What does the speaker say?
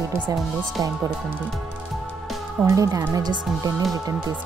3 to 7 days time పడుతుంది. Only damages ఉంటేనే return.